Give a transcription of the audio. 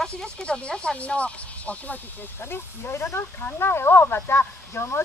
昔ですけど、皆さんのお気持ちですかね、いろいろな考えをまた縄文。